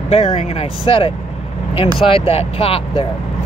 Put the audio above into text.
bearing and I set it inside that top there.